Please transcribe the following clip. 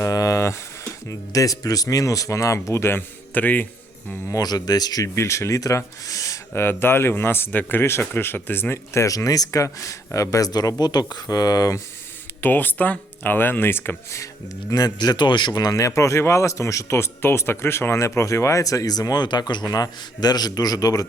Десь плюс-мінус вона буде 3, може, десь чуть більше літра. Далі у нас йде криша, криша теж низька, без доработок, товста, але низька. Не для того, щоб вона не прогрівалась, тому що товста криша, вона не прогрівається, і зимою також вона держить дуже добре.